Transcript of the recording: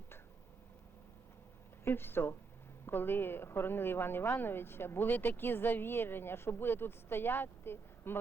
І все. Коли хоронили Івана Івановича, були такі завірення, що буде тут стояти.